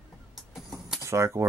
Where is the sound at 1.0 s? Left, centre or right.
Right.